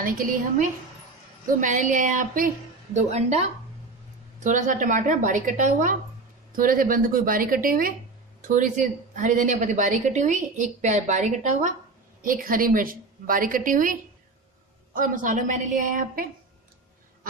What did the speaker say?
बनाने के लिए हमें तो मैंने लिया है यहाँ पे 2 अंडा, थोड़ा सा टमाटर बारीक कटा हुआ, थोड़े से बंद गोभी बारीक कटे हुए, थोड़ी सी हरी धनिया पत्ती बारीक कटी हुई, एक प्याज बारीक कटा हुआ, एक हरी मिर्च बारीक कटी हुई और मसाला मैंने लिया है यहाँ पे।